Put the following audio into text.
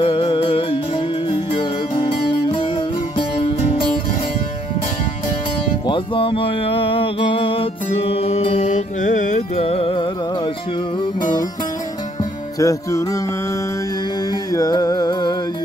Yiye büyüdük. Bazlamaya katık eder aşımız, tehtürümü yiye.